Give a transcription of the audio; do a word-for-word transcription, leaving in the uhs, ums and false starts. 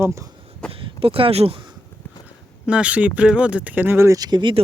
Вам покажу нашої природи таке невеличке відео.